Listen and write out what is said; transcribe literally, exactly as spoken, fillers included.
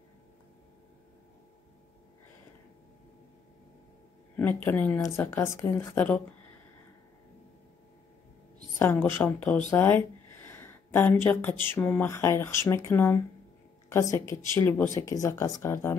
Метавонед ина заказ кунед, духтаро. Сангошам тозай. Дар ҳаминҷа қати шумо ман хайрхуш мекунам. Касе ки чӣ либосе ки заказ кардан.